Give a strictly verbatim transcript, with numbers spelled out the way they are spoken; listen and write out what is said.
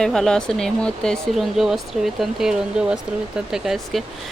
ভালো আছেন। এই মুহূর্তে এসেছি রঞ্জু বস্ত্র বিতান থেকে। রঞ্জু বস্ত্র বিতান থেকে আজকে।